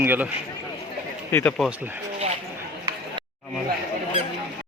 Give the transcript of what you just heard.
गेलो, इथं पोहोचलो. आम्हाला.